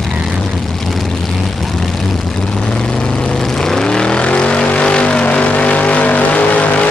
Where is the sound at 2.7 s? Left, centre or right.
Left.